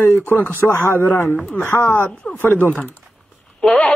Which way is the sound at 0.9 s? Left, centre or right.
Left.